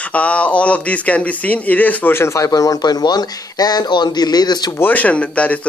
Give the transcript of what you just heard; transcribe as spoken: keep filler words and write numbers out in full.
Uh, all of these can be seen. It is version five point one point one, and on the latest version, that is the